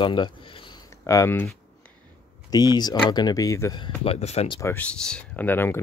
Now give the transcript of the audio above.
Under. These are going to be the fence posts, and then I'm going